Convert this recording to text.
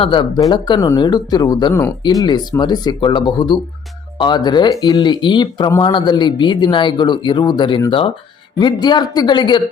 ಬೆಳಕನ್ನು ನೀಡುತ್ತಿರುವುದನ್ನು ಇಲ್ಲಿ ಸ್ಮರಿಸಿಕೊಳ್ಳಬಹುದು. ಆದರೆ ಇಲ್ಲಿ ಈ ಪ್ರಮಾಣದಲ್ಲಿ ಬೀದಿ ನಾಯಿಗಳು ಇರುವುದರಿಂದ ವಿದ್ಯಾರ್ಥಿಗಳಿಗೆ.